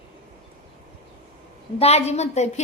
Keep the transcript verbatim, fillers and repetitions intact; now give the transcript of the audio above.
दाजी म्हणतोय.